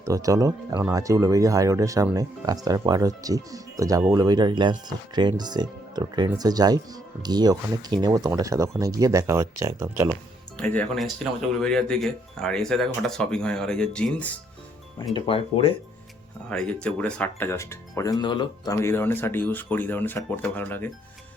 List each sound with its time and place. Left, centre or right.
0.0 s speech: centre
10.6 s speech: centre
15.1 s speech: left
16.5 s speech: centre